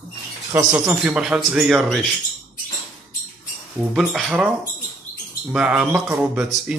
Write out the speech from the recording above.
خاصة في مرحلة غيار الريش، وبالأحرى مع مقربة.